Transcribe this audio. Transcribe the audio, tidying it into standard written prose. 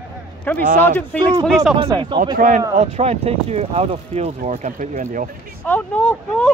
Can I be Sergeant Felix Police Officer? I'll try and take you out of field work and put you in the office. Oh no, no!